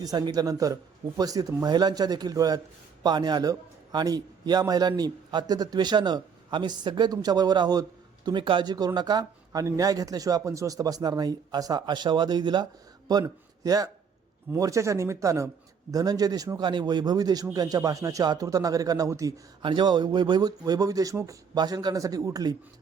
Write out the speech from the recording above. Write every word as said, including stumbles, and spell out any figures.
सांगितल्यानंतर उपस्थित महिलांच्या देखील डोळ्यात पाणी आलं आणि या महिलांनी अत्यंत त्वेषानं आम्ही सगळे तुमच्याबरोबर आहोत, तुम्ही काळजी करू नका आणि न्याय घेतल्याशिवाय आपण स्वस्थ बसणार नाही असा आशावादही दिला. पण या मोर्चाच्या निमित्तानं धनंजय देशमुख आणि वैभवी देशमुख यांच्या भाषणाची आतुरता नागरिकांना होती आणि जेव्हा वैभवी वैभवी देशमुख भाषण करण्यासाठी उठली.